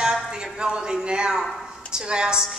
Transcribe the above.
Have the ability now to ask.